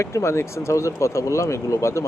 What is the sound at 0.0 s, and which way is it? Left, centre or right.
Speech, left.